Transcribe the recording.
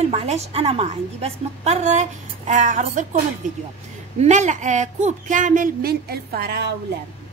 معلش أنا ما عندي، بس مضطرة اعرض لكم الفيديو. ملء كوب كامل من الفراولة.